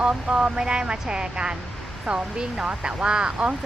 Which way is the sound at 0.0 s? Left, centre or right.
Right.